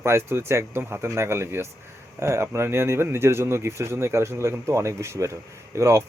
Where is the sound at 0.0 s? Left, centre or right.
Right.